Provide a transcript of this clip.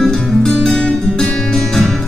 (no speech)